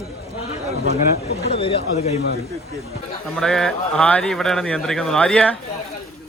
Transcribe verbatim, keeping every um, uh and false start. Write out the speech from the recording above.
അപ്പം അങ്ങനെ അത് കൈമാറി. നമ്മുടെ ആര്യ ഇവിടെയാണ് നിയന്ത്രിക്കുന്നത്. ആര്യ.